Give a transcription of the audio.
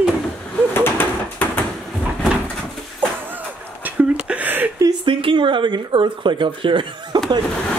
Dude, he's thinking we're having an earthquake up here. Like,